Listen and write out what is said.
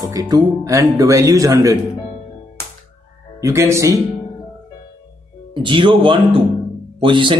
Okay, 2 and the value is 100. You can see 0 1 2, position.